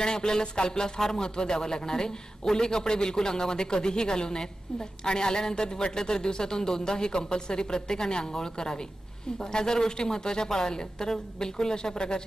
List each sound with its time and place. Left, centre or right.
0.0 s speech: left